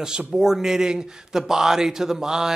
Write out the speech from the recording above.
Subordinating the body to the mind.